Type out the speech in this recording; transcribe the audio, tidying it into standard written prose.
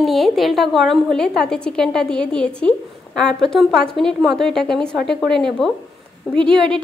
নিয়ে তেলটা গরম হলে তাতে চিকেনটা দিয়ে দিয়েছি। আর প্রথম 5 মিনিট মতো এটাকে আমি সটে করে নেব। Video edit.